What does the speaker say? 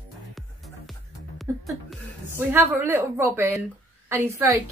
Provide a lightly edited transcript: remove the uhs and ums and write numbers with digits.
We have a little robin and he's very